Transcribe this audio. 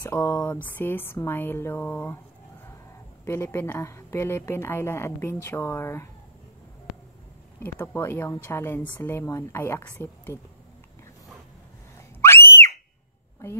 Of Sis Milo Philippine Island Adventure. Ito po yung challenge, lemon. I accepted. Ayun.